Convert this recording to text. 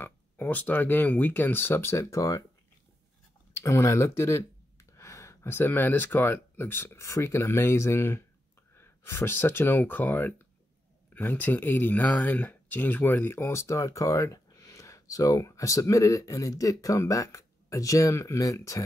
All-Star Game Weekend subset card. And when I looked at it, I said, man, this card looks freaking amazing for such an old card. 1989 James Worthy All-Star card. So I submitted it, and it did come back a gem mint 10.